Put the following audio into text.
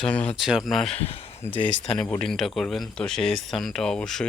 প্রথমে হচ্ছে আপনার যে স্থানে বোর্ডিংটা করবেন, তো সেই স্থানটা অবশ্যই।